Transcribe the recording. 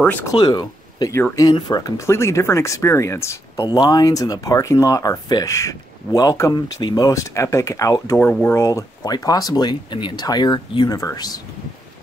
First clue that you're in for a completely different experience. The lines in the parking lot are fish. Welcome to the most epic outdoor world, quite possibly in the entire universe.